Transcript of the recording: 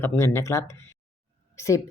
กับเงินนะครับ 10